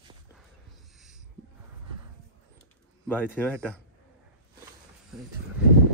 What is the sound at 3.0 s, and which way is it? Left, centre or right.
Speech, centre.